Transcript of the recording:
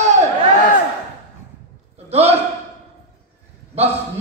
तो दोस्त, बस।